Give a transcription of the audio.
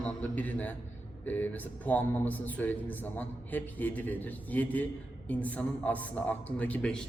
Anlamda birine mesela puanlamasını söylediğiniz zaman hep 7 verir. 7 insanın aslında aklındaki 5.